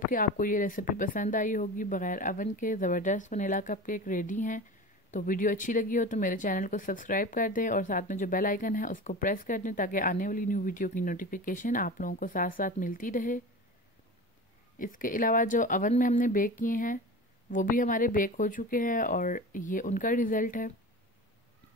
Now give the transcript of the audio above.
कि आपको ये रेसिपी पसंद आई होगी। बग़ैर अवन के ज़बरदस्त vanilla cupcake ready हैं। तो वीडियो अच्छी लगी हो तो मेरे चैनल को सब्सक्राइब कर दें और साथ में जो बेल आइकन है उसको प्रेस कर दें ताकि आने वाली न्यू वीडियो की नोटिफिकेशन आप लोगों को साथ साथ मिलती रहे। इसके अलावा जो अवन में हमने बेक किए हैं वो भी हमारे बेक हो चुके हैं और ये उनका रिज़ल्ट है।